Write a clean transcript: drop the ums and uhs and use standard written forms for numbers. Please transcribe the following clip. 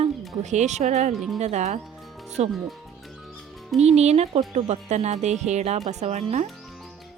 ಗುಹೇಶ್ವರ ಲಿಂಗದ ಸೊಮ್ಮು. ನೀನೇನ ಕೊಟ್ಟು ಭಕ್ತನಾದೆ ಹೇಳ ಬಸವಣ್ಣ.